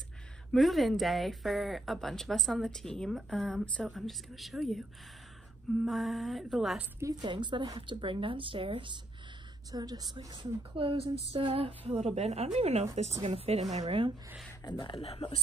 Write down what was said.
Move-in day for a bunch of us on the team. So I'm just gonna show you the last few things that I have to bring downstairs. So just like some clothes and stuff, a little bit. I don't even know if this is gonna fit in my room. And then most